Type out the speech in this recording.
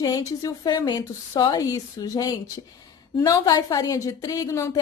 Ingredientes e o fermento, só isso, gente. Não vai farinha de trigo, não tem.